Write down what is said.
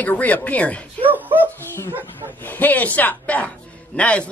Nigga reappearing. Headshot, bow. Now it's